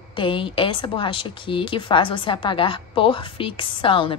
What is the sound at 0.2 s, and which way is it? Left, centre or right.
A woman's voice, centre.